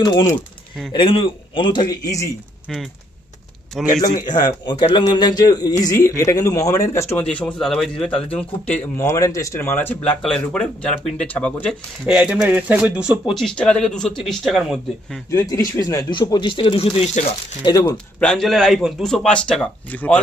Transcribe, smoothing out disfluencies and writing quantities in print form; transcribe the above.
কিন্তু অনুর, এটা কিন্তু অনু থাকে ইজি। হ্যাঁ, ক্যাটালগ নেম থাকছে ইজি। এটা কিন্তু মহামেডান কাস্টমার যে সমস্ত দাদাভাই দিবে তাদের জন্য খুব মহামেডান টেস্টের মাল আছে, ব্ল্যাক কালারের উপরে যারা প্রিন্টের ছাপা করছে। এই আইটেমটার রেট থাকবে 225 টাকা থেকে 230 টাকার মধ্যে, যদি 30 পিস নেয় 225 থেকে 230 টাকা। এই দেখুন প্রাঞ্জলের আইফোন 205 টাকা।